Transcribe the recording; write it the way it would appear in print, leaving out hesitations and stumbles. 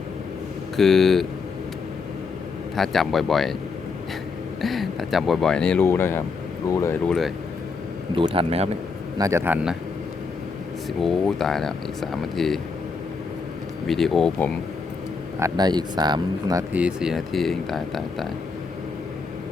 คือ ถ้าจับบ่อยๆ ถ้าจับบ่อยๆ นี่รู้เลยครับ รู้เลยรู้เลย ดูทันไหมครับเนี่ย น่าจะทันนะ โอ้ยตายแล้ว อีก 3 นาที วิดีโอผมอัดได้อีก 3 นาที 4 นาทีเองตายตายตาย